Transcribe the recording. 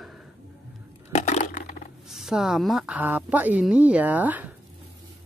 Sama apa ini ya?